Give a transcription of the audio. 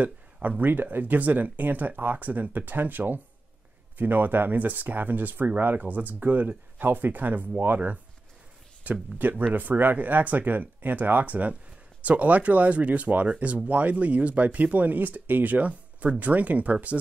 It gives it an antioxidant potential. If you know what that means, it scavenges free radicals. It's good, healthy kind of water to get rid of free radicals. It acts like an antioxidant. So electrolyzed reduced water is widely used by people in East Asia for drinking purposes.